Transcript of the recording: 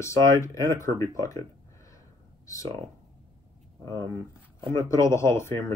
Aside, and a Kirby Puckett. So I'm going to put all the Hall of Famers.